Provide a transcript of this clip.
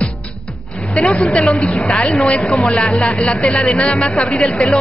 Tenemos un telón digital, no es como la tela de nada más abrir el telón.